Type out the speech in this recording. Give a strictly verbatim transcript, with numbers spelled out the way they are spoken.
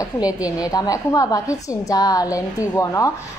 အခုလည်းတင်တယ်ဒါပေမဲ့အခုမှဘာဖြစ်ချင်ကြလဲမသိဘူးပေါ့နော်။